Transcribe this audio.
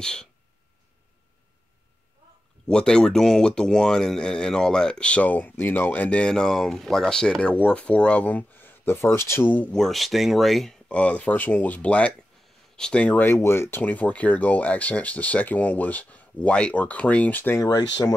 What they were doing with the one and all that. So, you know, and then, like I said, there were four of them. The first two were Stingray. The first one was black Stingray with 24 karat gold accents. The second one was white or cream Stingray, similar.